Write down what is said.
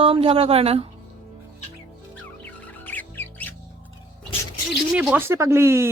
ঝগড়া করে না। ডিমে বসছে পাগলি।